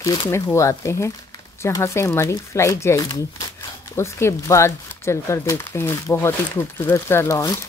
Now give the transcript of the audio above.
Gate में हो आते हैं जहां से हमारी फ़्लाइट जाएगी। उसके बाद चलकर देखते हैं बहुत ही खूबसूरत सा लॉन्च।